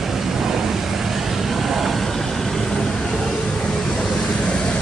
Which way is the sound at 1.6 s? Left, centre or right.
Centre.